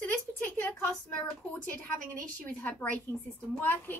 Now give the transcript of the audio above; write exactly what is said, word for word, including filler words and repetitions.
So this particular customer reported having an issue with her braking system working.